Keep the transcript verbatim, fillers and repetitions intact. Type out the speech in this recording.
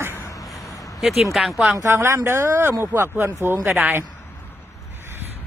อย่าทิมกลางปองทองล่ำเด้อหมู่พวกเพื่อนฝูงก็ได้